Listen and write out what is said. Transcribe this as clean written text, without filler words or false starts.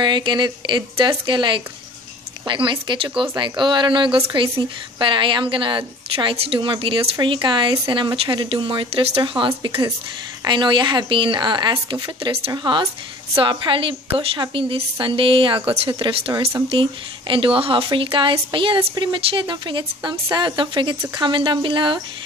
And it does get like my schedule goes like, oh, I don't know, it goes crazy. But I am gonna try to do more videos for you guys, and I'm gonna try to do more thrift store hauls because I know you have been asking for thrift store hauls. So I'll probably go shopping this Sunday. I'll go to a thrift store or something and do a haul for you guys. But yeah, that's pretty much it. Don't forget to thumbs up. Don't forget to comment down below.